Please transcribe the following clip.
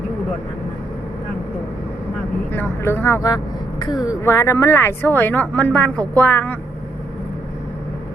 อยู่ดอนนั้นนะทางตรงมาพี่ เนาะเรื่องเฮาก็คือว่าแต่มันหลายซอยเนาะมันบ้านเขากว้าง